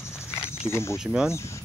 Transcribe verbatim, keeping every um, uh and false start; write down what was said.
지금 보시면.